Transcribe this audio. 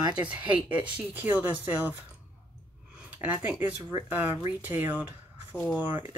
I just hate that she killed herself. And I think this retailed for,